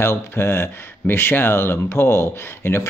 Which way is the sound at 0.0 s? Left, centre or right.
Left.